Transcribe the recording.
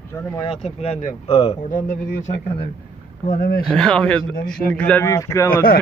Canım hayatım falan diyorum. Evet. Oradan da biri geçerken demiş. Ulan hemen Abi şimdi güzel bir fikir anlatıyor.